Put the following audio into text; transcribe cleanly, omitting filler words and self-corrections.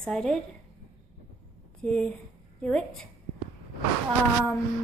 Excited to do it.